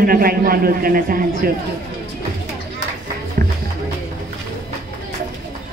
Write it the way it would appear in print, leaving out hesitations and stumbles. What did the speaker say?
हुनको लागि म अनुरोध गर्न चाहन्छु।